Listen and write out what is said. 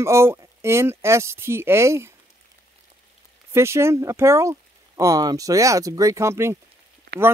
Monsta Fishing Apparel. So yeah, it's a great company. Run.